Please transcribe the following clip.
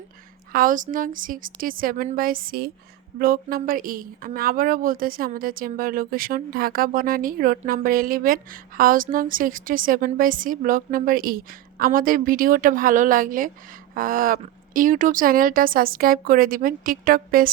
House নং 67/C, block number E। আমি আবারও বলতেছি, আমাদের chamber location Dhaka Banani, road number 11, house নং 67/C, block number E। আমাদের ভিডিওটা ভালো লাগলে ইউটিউব চ্যানেলটা সাবস্ক্রাইব করে দিবেন, টিকটক পেজ।